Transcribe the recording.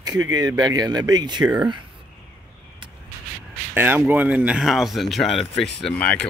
Cookie is back in the big chair. And I'm going in the house and trying to fix the mic.